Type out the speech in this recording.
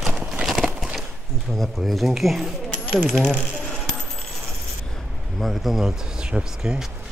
I dwa napoje, dzięki. Do widzenia. McDonald's Szewskiej.